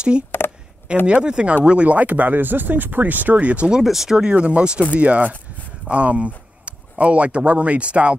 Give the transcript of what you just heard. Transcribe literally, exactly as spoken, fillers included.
And the other thing I really like about it is this thing's pretty sturdy. It's a little bit sturdier than most of the, uh, um, oh, like the Rubbermaid style.